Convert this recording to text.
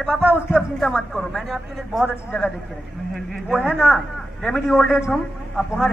पापा उसकी अब चिंता मत करो, मैंने आपके लिए बहुत अच्छी जगह देख के रखी है। वो है ना remedy old age home, आप वहाँ।